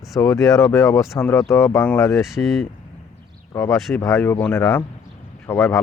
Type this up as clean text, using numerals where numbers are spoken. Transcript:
Saudi আরবে অবস্থানরত বাংলাদেশি প্রবাসী ভাই ও বোনেরা সবাই ভালো।